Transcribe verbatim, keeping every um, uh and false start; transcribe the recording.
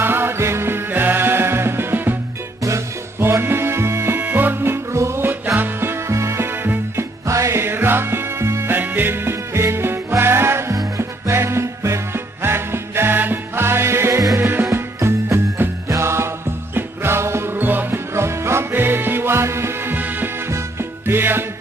ดินแดน ฝึกฝน ทุกคนรู้จัก ให้รักแผ่นดินถิ่นแคว้นเป็นปึกแผ่นแดนไทย ยามศึกเรารวมรบพร้อมเพลีชีวัน เพียง